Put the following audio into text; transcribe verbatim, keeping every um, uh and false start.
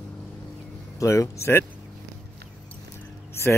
Blue, sit. Sit.